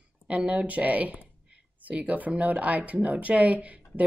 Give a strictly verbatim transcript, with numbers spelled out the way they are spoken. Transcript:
and node j. So you go from node I to node j. There